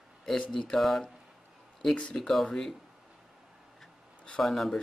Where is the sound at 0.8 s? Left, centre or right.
Centre.